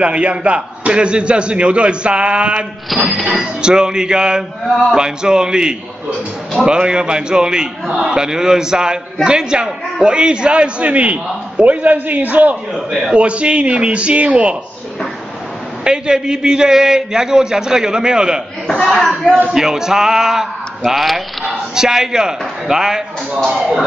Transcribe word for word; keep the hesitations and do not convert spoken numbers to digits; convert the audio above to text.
两个一样大，这个是这是牛顿三，作用力跟反作用力，反作用力跟反作用力，小牛顿三。我跟你讲，我一直暗示你，我一直暗示你说，我吸引你，你吸引我。A 对 B，B 对 A，你还跟我讲这个有的没有的，有差。来，下一个，来。